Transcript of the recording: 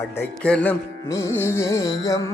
அடைக்கலம் நீயே.